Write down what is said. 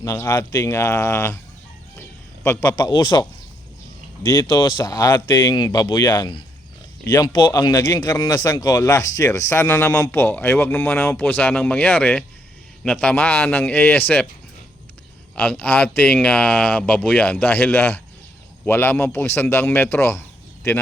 Ng ating pagpapausok dito sa ating babuyan. Yan po ang naging karanasan ko last year. Sana naman po, ay wag naman po sanang mangyari na tamaan ng ASF ang ating babuyan dahil wala man pong 100 metro.